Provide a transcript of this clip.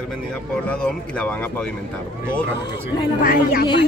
Intervenida por la DOM y la van a pavimentar toda. Vaya.